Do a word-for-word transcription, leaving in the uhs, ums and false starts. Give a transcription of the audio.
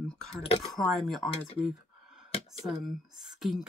Kind of prime your eyes with some skin.